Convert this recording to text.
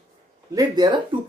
Let there are two.